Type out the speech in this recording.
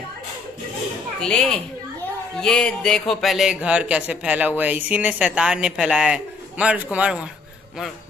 Clay. ये देखो पहले घर कैसे फैला हुआ है, इसी ने शैतान ने फैलाया है। मार उसको, मारो मारो मारो।